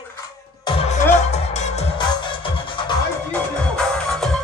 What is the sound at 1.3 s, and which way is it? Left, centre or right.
Music, centre.